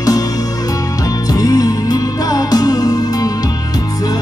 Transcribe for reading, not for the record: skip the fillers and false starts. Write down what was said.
Cintaku.